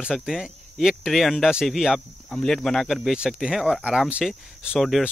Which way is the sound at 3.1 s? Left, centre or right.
Right.